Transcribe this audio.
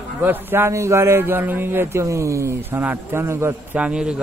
গোস্বামী ঘরে জন্মিবে তুমি, সনাতন গোস্বামীর।